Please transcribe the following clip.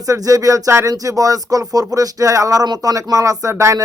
JBL 4 inch voice call 4 4 ST, আল্লাহর মতো অনেক মাল আছে। ডাইনে।